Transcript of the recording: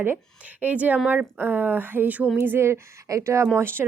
এই যে আমার এই সমিজের একটা ময়শ্চারাইজার।